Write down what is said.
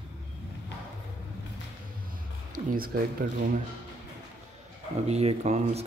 ये इसका एक बेडरूम है। अभी ये काम।